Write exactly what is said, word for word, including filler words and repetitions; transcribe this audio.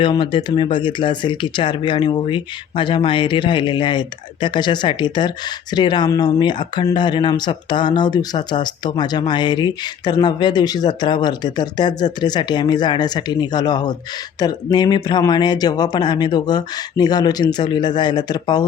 व्हिडिओमध्ये तुम्ही बघितलं असेल की चारवी आणि ओवी माझ्या माहेरी राहिलेल्या आहेत. त्या कशासाठी? तर श्रीरामनवमी अखंड हरिनाम सप्ताह नऊ दिवसाचा असतो माझ्या माहेरी. तर नवव्या दिवशी जत्रा भरते, तर त्याच जत्रेसाठी आम्ही जाण्यासाठी निघालो आहोत. तर नेहमीप्रमाणे जेव्हा पण आम्ही दोघं निघालो चिंचवलीला जायला, तर पाऊस.